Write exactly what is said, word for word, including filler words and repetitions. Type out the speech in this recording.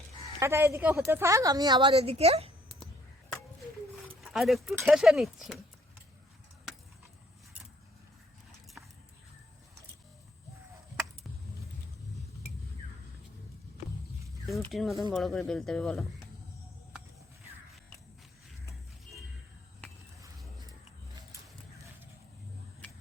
এটা এদিকে হতে থাক, আমি আবার এদিকে আর একটু ঠেসে নিচ্ছি। রুটির মতন বড় করে বেলতে হবে বলো।